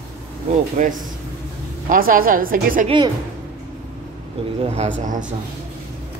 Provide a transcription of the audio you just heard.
Oh, fresh. Hasa, hasa, sagi, sagi. Hasa, hasa.